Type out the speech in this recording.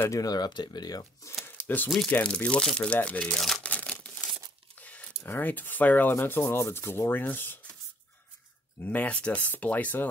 To do another update video this weekend. To be looking for that video. All right, Fire Elemental and all of its gloriness. Master Splicer.